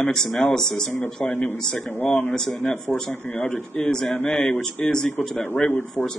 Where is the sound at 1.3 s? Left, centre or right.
Left.